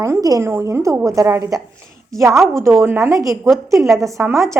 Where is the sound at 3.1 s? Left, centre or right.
Right.